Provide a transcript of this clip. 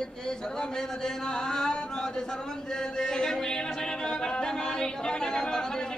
సర్వమేవ తేనాప్నోతి సర్వం జయతే.